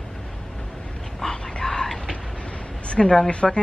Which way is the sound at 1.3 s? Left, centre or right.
Left.